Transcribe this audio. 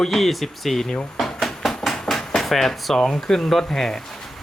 24 นิ้ว แฝด2ขึ้นรถแห่